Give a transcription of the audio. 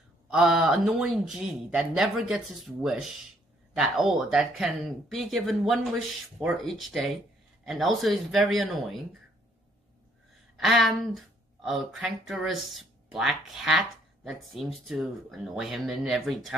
Annoying genie that never gets his wish, that can be given one wish for each day, and also is very annoying. And a cankerous black cat that seems to annoy him in every turn.